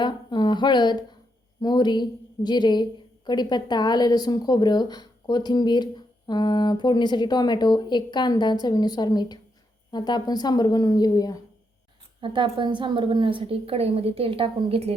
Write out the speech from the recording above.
हळद, मोहरी, जिरे, कढीपत्ता, आलं लसूण खोबरं, कोथिंबीर, फोडणीसाठी टोमॅटो, एक कांदा, चवीनुसार मीठ. आता आपण सांबार बनवून घेऊया. आता आपण सांबार बनवण्यासाठी कढईमध्ये तेल टाकून घेतले.